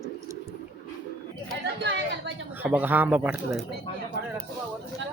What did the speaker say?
हा बघा, हा आंबा पाडलेला आहे.